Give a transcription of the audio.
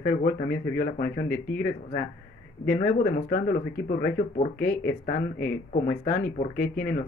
Gol también se vio la conexión de Tigres, o sea, de nuevo demostrando a los equipos regios por qué están como están y por qué tienen los